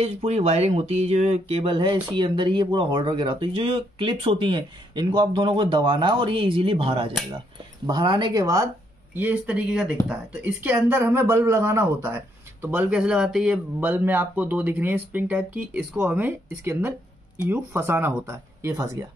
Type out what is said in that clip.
ये पूरी वायरिंग होती है, जो केबल है इसी अंदर ही ये पूरा होल्डर गिरा। तो जो क्लिप्स होती हैं इनको आप दोनों को दबाना है और ये इजीली बाहर आ जाएगा। बाहर आने के बाद ये इस तरीके का दिखता है। तो इसके अंदर हमें बल्ब लगाना होता है। तो बल्ब कैसे लगाते हैं, ये बल्ब में आपको दो दिख रही है स्प्रिंग टाइप की, इसको हमें इसके अंदर यूं फंसाना होता है। ये फंस गया।